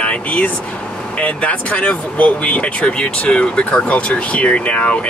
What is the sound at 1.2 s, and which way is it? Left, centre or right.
Speech, left.